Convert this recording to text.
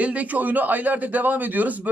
Eldeki oyunu aylardır devam ediyoruz.